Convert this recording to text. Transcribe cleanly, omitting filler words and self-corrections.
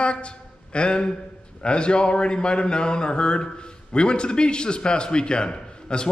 And as you already might have known or heard, we went to the beach this past weekend. That's